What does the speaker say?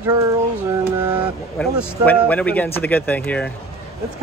Turtles and all this stuff. When are we getting to the good thing here? It's